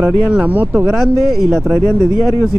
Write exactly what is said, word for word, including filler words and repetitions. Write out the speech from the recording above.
Traerían la moto grande y la traerían de diario. Si